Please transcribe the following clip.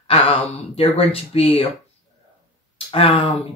They're going to be